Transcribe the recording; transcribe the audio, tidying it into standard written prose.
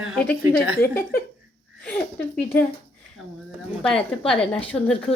এটা কি হয়েছে? এটা পিঠা বানাতে পারে না সুন্দর করে।